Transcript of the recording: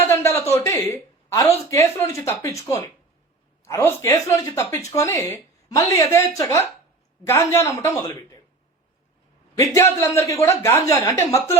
అండదండలతోటి ఆ రోజు కేసులో నుంచి తప్పించుకొని మళ్ళీ యథేచ్ఛగా గాంజా నమ్మటం మొదలుపెట్టాడు. విద్యార్థులందరికీ కూడా గాంజాని అంటే మత్తులో